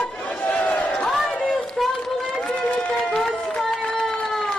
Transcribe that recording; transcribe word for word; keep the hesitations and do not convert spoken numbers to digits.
Haydi İstanbul, hep birlikte koşmaya.